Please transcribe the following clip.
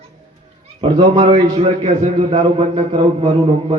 પણ જો મારો ઈશ્વર કહેશે, જો દારૂ બંધ ન કરાવું તો મારું નામ.